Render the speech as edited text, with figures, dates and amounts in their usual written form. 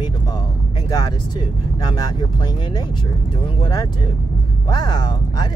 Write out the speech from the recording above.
The ball, and God is too. Now I'm out here playing in nature, doing what I do. Wow, I